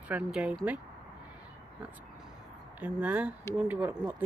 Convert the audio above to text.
Friend gave me. That's in there. I wonder what